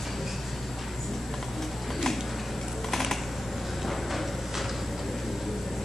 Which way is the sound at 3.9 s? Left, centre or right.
Centre.